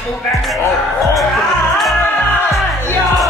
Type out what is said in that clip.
Yo!